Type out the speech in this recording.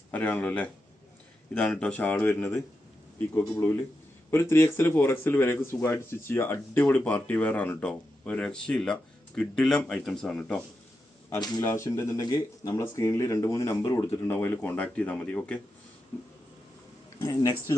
അറിയാണല്ലോ അല്ലേ? ഇതാണ് കേട്ടോ ഷാള് വരുന്നത്. പീക്കോക്ക് ബ്ലൂവിൽ ഒരു 3XL 4XL വരെയൊക്കെ സുഖമായിട്ട് സ്റ്റിച്ച് ചെയ്യുക. അടിപൊളി പാർട്ടി വെയർ ആണ് കേട്ടോ. ഒരു രക്ഷയില്ല, കിഡിലം ഐറ്റംസ് ആണ് കേട്ടോ. ആർക്കെങ്കിലും ആവശ്യമുണ്ടെന്നുണ്ടെങ്കിൽ നമ്മളെ സ്ക്രീനിൽ 2-3 നമ്പർ കൊടുത്തിട്ടുണ്ടാവും, അതിൽ കോൺടാക്ട് ചെയ്താൽ മതി. Okay, next.